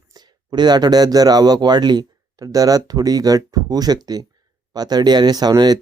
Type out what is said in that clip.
पुढील आठवड्यात जर आवक वाढली तर दरात थोडी घट होऊ शकते. पाथर्डी आणि सावनेर.